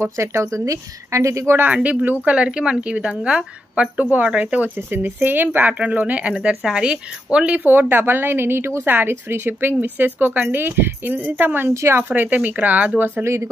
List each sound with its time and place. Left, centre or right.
0.0 s a woman's voice: right
1.6 s a woman's voice: right
11.7 s a woman's voice: right
12.0 s speech: right